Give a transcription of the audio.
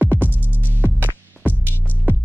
(no speech)